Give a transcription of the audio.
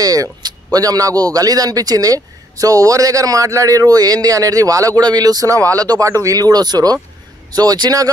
కొంచెం నాకు గలీజ్ అనిపించింది. సో ఎవరి దగ్గర మాట్లాడిర్రు ఏంది అనేది వాళ్ళకు కూడా పిలుస్తున్నా, వాళ్ళతో పాటు వీళ్ళు కూడా వస్తారు. సో వచ్చినాక.